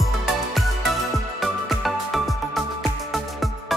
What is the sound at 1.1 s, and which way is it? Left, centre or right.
Music, centre.